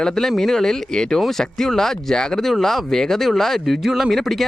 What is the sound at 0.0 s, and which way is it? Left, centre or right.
Speech, centre.